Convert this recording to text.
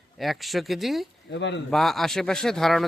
100 KG বা আশেপাশে ধরানো।